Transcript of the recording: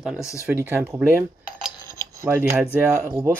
Dann ist es für die kein Problem, weil die halt sehr robust